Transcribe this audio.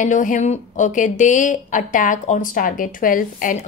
Elohim, okay, they attack on Stargate 12 and